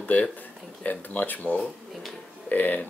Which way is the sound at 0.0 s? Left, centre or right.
Left.